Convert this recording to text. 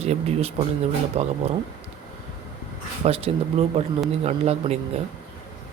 எப்படி யூஸ் பண்ணுறது இந்த வீடியோவில் பார்க்க போகிறோம். ஃபஸ்ட்டு இந்த ப்ளூ பட்டன் வந்து இங்கே அன்லாக் பண்ணிக்கோங்க.